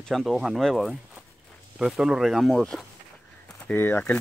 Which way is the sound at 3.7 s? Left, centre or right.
Left.